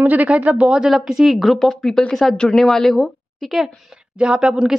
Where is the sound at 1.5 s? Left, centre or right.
Centre.